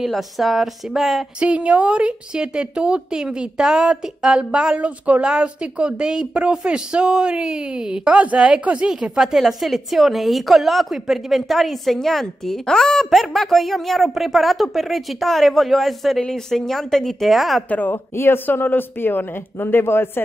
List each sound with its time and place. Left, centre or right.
0.0 s a woman's voice: centre
1.4 s speech: right
4.7 s a woman's voice: right
5.2 s speech: right
8.1 s a woman's voice: right
8.8 s a woman's voice: centre
17.2 s a woman's voice: centre
17.6 s speech: left
18.1 s speech: left